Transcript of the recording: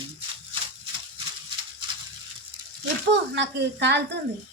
ఇప్పుడు నాకు కాలుతుంది.